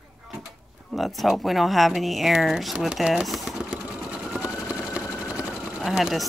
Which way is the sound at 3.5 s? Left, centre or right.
Centre.